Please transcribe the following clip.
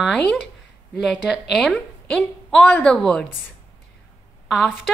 Find letter M in all the words. After